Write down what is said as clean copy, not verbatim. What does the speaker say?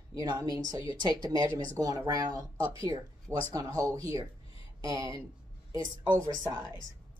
You know what I mean? So you take the measurements going around up here, what's going to hold here, and it's oversized.